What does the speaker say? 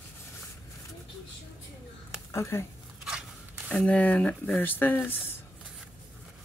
Okay. And then there's this.